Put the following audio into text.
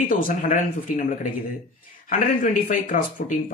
3115 நம்மளுக்கு கிடைக்குது. 125 cross 14.